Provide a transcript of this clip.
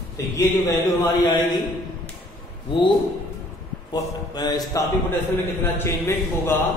तो ये जो वैल्यू हमारी आएगी वो स्टॉपिंग पोटेंशियल में कितना चेंजमेंट होगा।